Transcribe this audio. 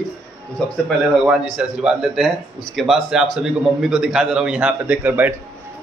तो सबसे पहले भगवान जी से आशीर्वाद लेते हैं, उसके बाद से आप सभी को मम्मी को दिखा दे रहा हूँ यहाँ पे देखकर बैठ।